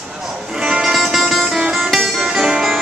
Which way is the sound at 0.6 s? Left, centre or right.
Centre.